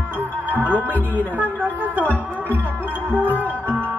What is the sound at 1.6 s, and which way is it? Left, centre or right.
Music, right.